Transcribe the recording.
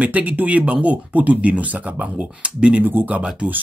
Etaki toyeba bango mpo todenosaka bango. Bien-aimé, koyoka bato.